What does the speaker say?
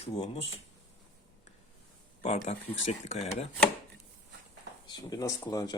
Çubuğumuz. Bardak yükseklik ayarı. Şimdi nasıl kullanacağız?